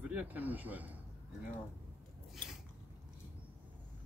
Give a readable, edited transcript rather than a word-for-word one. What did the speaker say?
Video camera's rolling. Yeah.